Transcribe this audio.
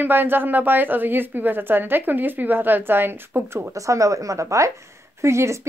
Beiden Sachen dabei ist. Also jedes Baby hat halt seine Decke und jedes Baby hat halt sein Spucktuch. Das haben wir aber immer dabei. Für jedes